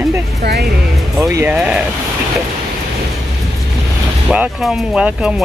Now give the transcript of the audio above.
Fridays. Oh yes. Welcome, welcome.